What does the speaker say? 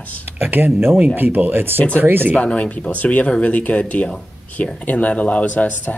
Again, knowing people, it's so crazy. It's about knowing people. So we have a really good deal here, and that allows us to